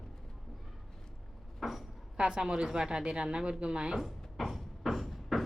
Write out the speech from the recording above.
কাঁচামরিচ বাটা দি রান্না গরিগুম আঁই।